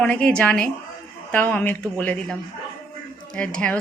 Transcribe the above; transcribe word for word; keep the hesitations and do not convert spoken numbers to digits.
অনেকেই জানে, তাও আমি একটু বলে দিলাম। ঢ্যাঁড়স।